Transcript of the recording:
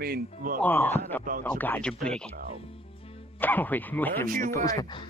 Mean, Whoa. Look, you had a bouncer, but he's Oh God, you're big. dead now. Wait a minute.